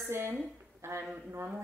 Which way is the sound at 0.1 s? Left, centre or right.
Right.